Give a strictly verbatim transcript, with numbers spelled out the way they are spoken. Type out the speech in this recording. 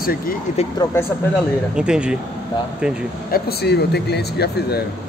Isso aqui e tem que trocar essa pedaleira. Entendi. Tá? Entendi. É possível, tem clientes que já fizeram.